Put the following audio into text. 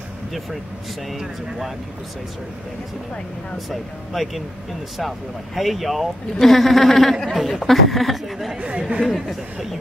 Different sayings and why people say certain things. You know, it's like in the South, we're like, "Hey y'all." Say that. It's like, "Hey, you.